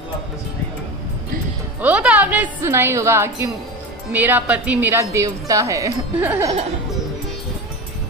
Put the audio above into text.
वो तो आपने सुना ही होगा कि मेरा पति मेरा देवता है।